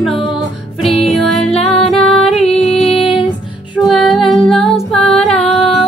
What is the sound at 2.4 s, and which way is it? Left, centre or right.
Music, left.